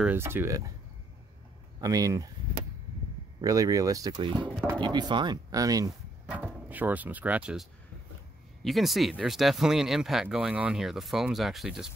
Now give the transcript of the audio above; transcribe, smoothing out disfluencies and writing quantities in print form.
There is to it. I mean, really realistically, you'd be fine. I mean, sure, some scratches. You can see there's definitely an impact going on here. The foam's actually just